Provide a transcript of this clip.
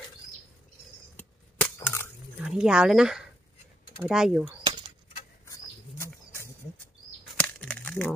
หน่อนี้ยาวแล้วนะ เอาได้อยู่